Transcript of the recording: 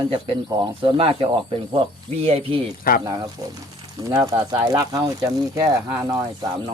มันจะเป็นของส่วนมากจะออกเป็นพวก VIP ครับ นะครับผมแล้วก็สายลักเขาจะมีแค่5น้อย3